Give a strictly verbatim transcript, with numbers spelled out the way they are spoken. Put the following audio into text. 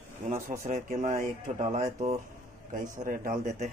क्यों ना सोच रहे क्यों ना एक तो डाला है तो कई सारे डाल देते।